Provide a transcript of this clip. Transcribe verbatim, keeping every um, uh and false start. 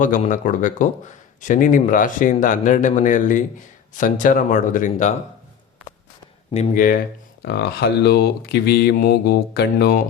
ಗಮನ ಕೊಡಬೇಕು. ಶನಿ ನಿಮ್ಮ ರಾಶಿಯಿಂದ ಹನ್ನೆರಡನೇ ಮನೆಯಲ್ಲಿ ಸಂಚಾರ ಮಾಡೋದ್ರಿಂದ ನಿಮಗೆ ಹಲ್ಲು, ಕಿವಿ, ಮೂಗು, ಕಣ್ಣು.